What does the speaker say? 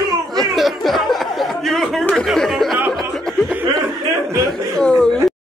You a real one, bro. You a real one, dog. Oh.